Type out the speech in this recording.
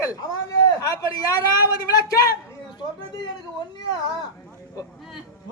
ஆமாங்க. அப்படி யாராவது விளக்க நீ சொல்றது எனக்கு ஒன்னியா.